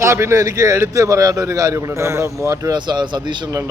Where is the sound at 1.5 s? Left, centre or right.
Right.